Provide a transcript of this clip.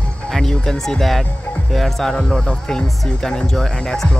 And you can see that here are a lot of things you can enjoy and explore.